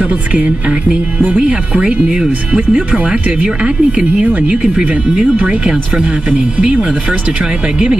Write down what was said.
Troubled skin, acne? Well, we have great news. With new Proactiv, your acne can heal and you can prevent new breakouts from happening. Be one of the first to try it by giving